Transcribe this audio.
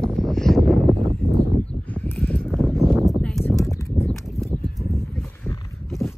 Nice one.